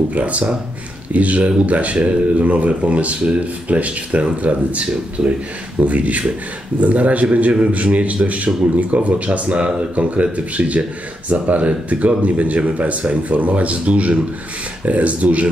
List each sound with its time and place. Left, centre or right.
0.1 s speech: right